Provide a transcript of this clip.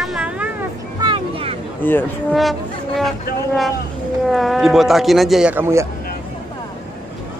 Mama masih panjang. Iya. Dibotakin aja ya kamu ya.